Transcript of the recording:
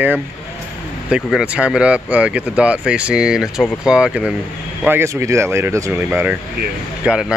I think we're gonna time it up, get the dot facing 12 o'clock, and then, well, I guess we could do that later. It doesn't really matter. Yeah. Got it.